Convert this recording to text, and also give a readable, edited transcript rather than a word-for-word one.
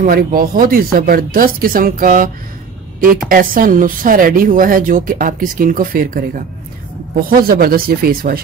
हमारी बहुत ही ज़बरदस्त किस्म का एक ऐसा नुस्खा रेडी हुआ है जो कि आपकी स्किन को फेयर करेगा। बहुत ज़बरदस्त ये फेस वॉश।